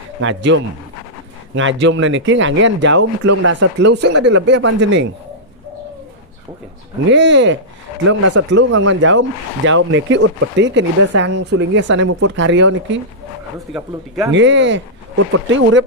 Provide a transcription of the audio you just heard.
Ngajum. Ngajum niki nganggen jaum 33, sing dadi lebih pan cening. Oke. Nggih, 33 nganggon jaum, jaum niki utpeti kén Ida Sang Sulinggih sané muput karya niki. Harus 33. Nggih, utpeti urip.